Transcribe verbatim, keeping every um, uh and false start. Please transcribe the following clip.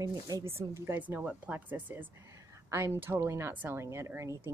Maybe, maybe some of you guys know what Plexus is. I'm totally not selling it or anything.